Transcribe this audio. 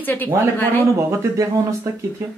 उहाँले पठाउनु भएको त्यो देखाउनुहोस् त के थियो।